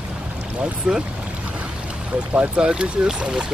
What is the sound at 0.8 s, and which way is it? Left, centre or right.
Speech, right.